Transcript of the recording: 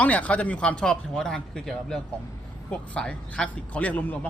เนี่ยเขาจะมีความชอบเฉพาะด้านคือเกี่ยวกับเรื่องของพวกสายคลาสสิกเขาเรียกรวมๆว่า